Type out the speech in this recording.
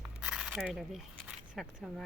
Böyle bir saksım var.